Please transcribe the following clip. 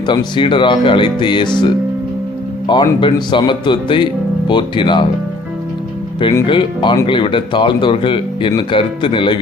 தம் சீடராக அழைத்த இயேசு ஆண் பெண் சமத்துவத்தை போற்றினார். பெண்கள் ஆண்களை விட தாழ்ந்தவர்கள் என்னும் கருத்து நிலவி.